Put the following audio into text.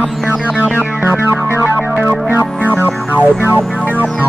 (no speech)